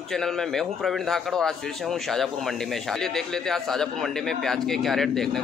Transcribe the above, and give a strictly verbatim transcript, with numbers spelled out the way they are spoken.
Channel में मैं हूं प्रवीण धाकड़ और आज फिर से हूं शाजापुर मंडी में। चलिए देख लेते हैं आज शाजापुर मंडी में प्याज के क्या रेट देखने।